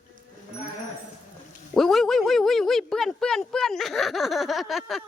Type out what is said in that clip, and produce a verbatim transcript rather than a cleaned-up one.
อุ้ยอุ้ยอุ้ยอุ้ยอุ้ยอุ้ยเปื้อนเปื้อนเปื้อน